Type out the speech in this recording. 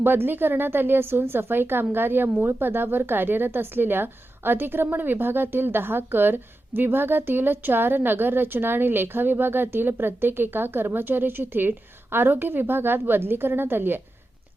बदली करण्यात आली असून सफाई कामगार या मूळ पदावर कार्यरत असलेल्या अतिक्रमण विभागातील 10, कर विभागातील 4, नगर रचना आणि लेखा विभागातील प्रत्येक एका कर्मचाऱ्याची थेट आरोग्य विभागात बदली करण्यात आली आहे.